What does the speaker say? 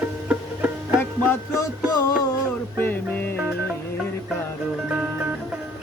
একমাত্র তোর প্রেমের কারণে।